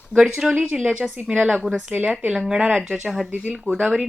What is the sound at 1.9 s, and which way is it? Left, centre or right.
Speech, right.